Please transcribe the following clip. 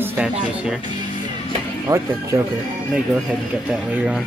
Statues here. I like that Joker. I may go ahead and get that later on.